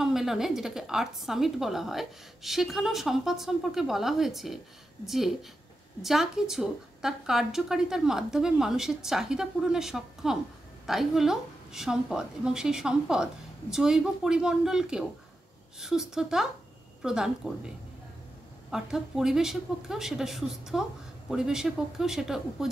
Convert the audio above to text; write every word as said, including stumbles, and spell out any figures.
সম্মেলনে, যেটাকে আর্থ সামিট বলা হয়, সেখানেও সম্পদ সম্পর্কে বলা হয়েছে যে যা কিছু তার কার্যকারিতার মাধ্যমে মানুষের চাহিদা পূরণে সক্ষম তাই হলো সম্পদ, এবং সেই সম্পদ জৈব পরিমণ্ডলকেও সুস্থতা প্রদান করবে, অর্থাৎ পরিবেশের পক্ষেও সেটা সুস্থ, পরিবেশের পক্ষেও সেটা উপযোগী।